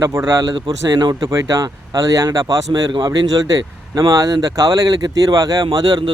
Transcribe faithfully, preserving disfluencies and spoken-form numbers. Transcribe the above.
போடுறா, அல்லது புருஷன் என்னை விட்டு போயிட்டான், அல்லது என்கிட்ட பாசமே இருக்கும் அப்படின்னு சொல்லிட்டு நம்ம அது இந்த கவலைகளுக்கு தீர்வாக மது அருந்து.